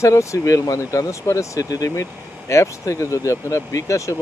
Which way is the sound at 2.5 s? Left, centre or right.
Left.